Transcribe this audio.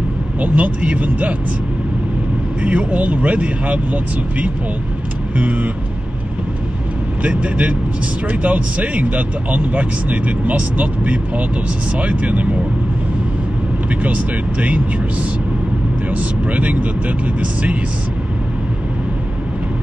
Well, not even that. You already have lots of people who they straight out saying that the unvaccinated must not be part of society anymore because they're dangerous. They are spreading the deadly disease.